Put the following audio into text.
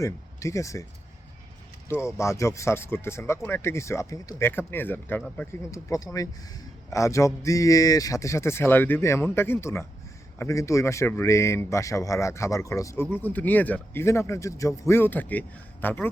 ঠিক আছে, তো বা জব সার্চ করতেছেন বা কোনো একটা কিছু, আপনি কিন্তু ব্যাকআপ নিয়ে যান। কারণ আপনাকে কিন্তু প্রথমেই জব দিয়ে সাথে সাথে স্যালারি দেবে এমনটা কিন্তু না। আপনি কিন্তু ওই মাসের রেন্ট, বাসা ভাড়া, খাবার খরচ ওইগুলো কিন্তু নিয়ে যান। ইভেন আপনার যদি জব হয়েও থাকে তারপরেও।